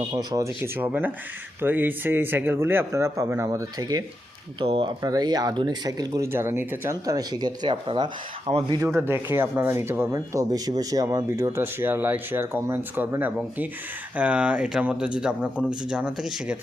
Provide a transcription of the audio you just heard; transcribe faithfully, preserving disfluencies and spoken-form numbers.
সহজে কিছু হবে না। তো এই এই সাইকেলগুলি আপনারা পাবেন আমাদের থেকে। তো আপনারা এই আধুনিক সাইকেলগুলি যারা নিতে চান, তারা সেক্ষেত্রে আপনারা আমার ভিডিওটা দেখে আপনারা নিতে পারবেন। তো বেশি বেশি আমার ভিডিওটা share, like, share, comments করবেন এবং কি এটার মধ্যে যদি আপনার কোনো কিছু জানা থাকে সেক্ষেত্রে।